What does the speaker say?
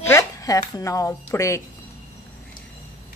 Red have no break.